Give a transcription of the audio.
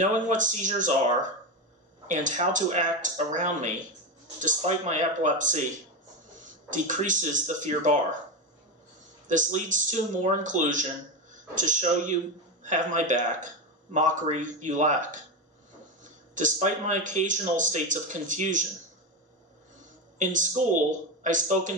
Knowing what seizures are and how to act around me, despite my epilepsy, decreases the fear bar. This leads to more inclusion, to show you have my back, mockery you lack. Despite my occasional states of confusion. In school, I spoke in